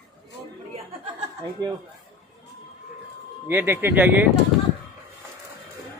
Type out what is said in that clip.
Thank you. ये देखते जाइए।